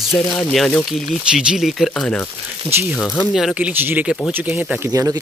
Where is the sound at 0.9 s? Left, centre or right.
Centre.